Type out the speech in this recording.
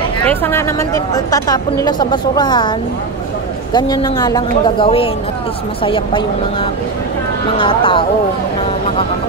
Kaysa nga naman din tatapon nila sa basurahan, ganyan na nga lang ang gagawin. At least masaya pa yung mga tao na makakakain.